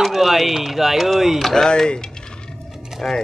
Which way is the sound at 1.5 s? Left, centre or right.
Centre.